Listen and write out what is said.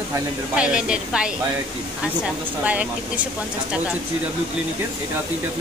থাইল্যান্ডের বায়োঅ্যাক্টিভ 250 টাকা। বায়োঅ্যাক্টিভ 250 টাকা। হচ্ছে 3W ক্লিনিকের, এটা তিনটা।